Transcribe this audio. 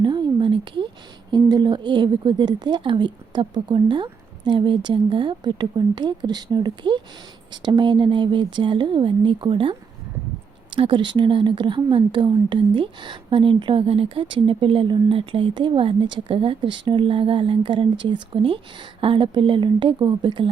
మనకి ఇందులో ఏవి కుదిరితే అవి తప్పకుండా నైవేద్యంగా పెట్టుకుంటే కృష్ణుడికి ఇష్టమైన నైవేద్యాలు ఇవన్నీ కూడా ఆ కృష్ణుడి అనుగ్రహం మనతో ఉంటుంది. మన ఇంట్లో గనక చిన్నపిల్లలు ఉన్నట్లయితే వారిని చక్కగా కృష్ణుడిలాగా అలంకరణ చేసుకుని, ఆడపిల్లలుంటే గోపికలా.